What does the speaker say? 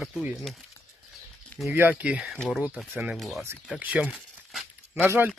Стартує, ну, ні в які ворота це не влазить. Так що, на жаль.